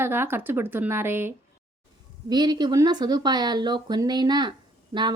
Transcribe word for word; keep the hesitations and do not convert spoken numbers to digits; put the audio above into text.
ఖర్చు పెడుతున్నారే. వీరికి ఉన్న సదుపాయాల్లో కొన్నైనా నా.